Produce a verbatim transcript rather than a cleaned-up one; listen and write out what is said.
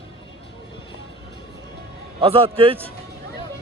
Azat geç.